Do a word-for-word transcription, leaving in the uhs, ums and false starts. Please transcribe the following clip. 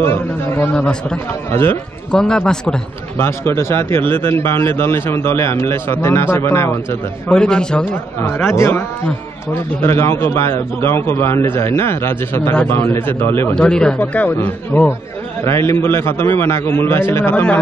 गङ्गा बाँसकोटा। हजुर, गङ्गा बाँसकोटा। बाँसकोटा। साथीहरूले त नि बाहुनले दल्नेसम्म दले, हामीलाई सत्यनाशै बनायो भन्छ त। पहिल्यैदेखि छ कि राज्यमा? तर गाउँको बा गाउँको बाहुनले चाहिँ होइन, राज्य सत्ताको बाहुनले चाहिँ दले भन्छ। पक्का हो नि? हो। राई लिम्बूलाई खतमै बनाएको, मूलवासीलाई खतम।